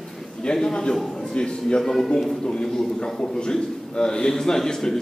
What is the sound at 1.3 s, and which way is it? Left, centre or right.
A man's voice, left.